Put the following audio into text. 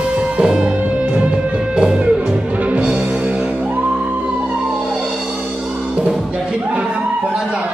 อย่าคิดมากครับผมอาจจะ